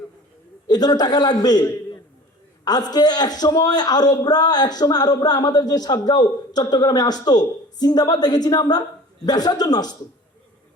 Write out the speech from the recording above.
এই জন্য টাকা লাগবে। আজকে এক সময় আরবরা আমাদের যে সাতগাঁও চট্টগ্রামে আসতো, সিন্দাবাদ দেখেছি না আমরা, ব্যবসার জন্য আসতো।